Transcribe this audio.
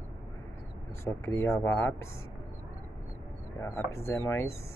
Eu só criava apis. A apis é mais.